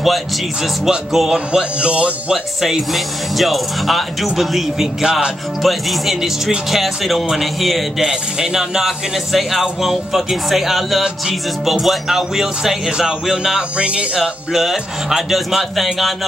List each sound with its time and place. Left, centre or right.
0.0 s speech: centre; by 2.3 s right
2.3 s speech: centre
8.1 s speech: centre
13.7 s speech: right
14.1 s speech: centre